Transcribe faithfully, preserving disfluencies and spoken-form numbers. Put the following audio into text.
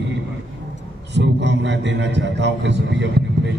शुभकामनाएं देना चाहता हूं कि सभी अपने अपने।